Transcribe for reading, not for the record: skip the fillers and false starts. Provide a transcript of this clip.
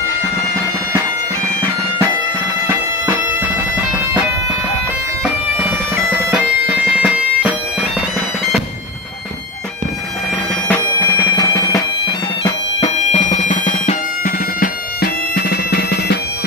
(no speech)